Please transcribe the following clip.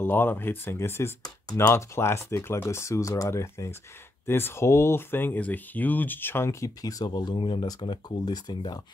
A lot of heatsink. This is not plastic like ASUS or other things. This whole thing is a huge chunky piece of aluminum that's going to cool this thing down.